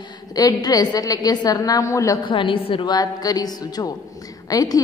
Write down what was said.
Address એટલે કે સરનામું લખવાની શરૂઆત કરીશું. જો અહીંથી.